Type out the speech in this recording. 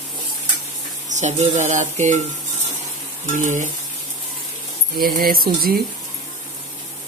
शब बारात के लिए। ये है सूजी।